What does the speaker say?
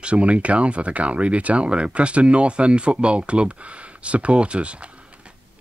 Someone in Carnforth, I can't read it out very well. Preston North End Football Club supporters.